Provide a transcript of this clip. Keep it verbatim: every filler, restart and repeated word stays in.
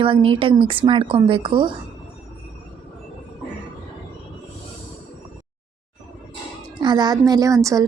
ಇವಾಗ ನೀಟಾಗಿ ಮಿಕ್ಸ್ ಮಾಡ್ಕೊಬೇಕು. ಅದಾದಮೇಲೆ ಒಂದು ಸ್ವಲ್ಪ.